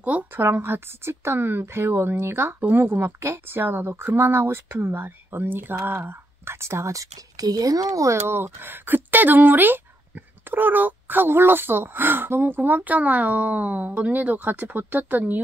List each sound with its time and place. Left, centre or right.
0.4 s speech: right
8.2 s speech: right